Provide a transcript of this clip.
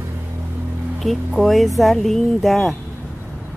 Que coisa linda!